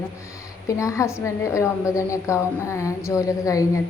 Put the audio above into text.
പിന്നെ ഹസ്ബൻഡ് ഒരു 9 മണിയൊക്കെ ആവും ജോലിയൊക്കെ കഴിഞ്ഞ്.